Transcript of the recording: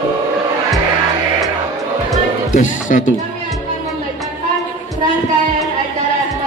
Tes 1. Kami akan membacakan rangkaian acara.